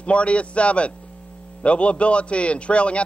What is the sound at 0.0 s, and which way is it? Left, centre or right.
A man's voice, left.